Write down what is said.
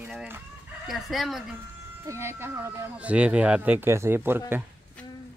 A ver, ¿qué hacemos? Sí, fíjate que sí, porque.